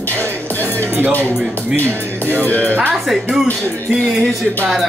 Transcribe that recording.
He over with me. Yeah. I say dude shit 10, his shit by.